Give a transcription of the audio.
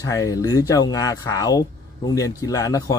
ชัย หรือเจ้างาขาว โรงเรียนกีฬานคร